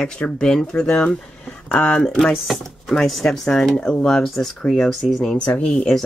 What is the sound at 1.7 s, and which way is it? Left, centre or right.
Speech, left.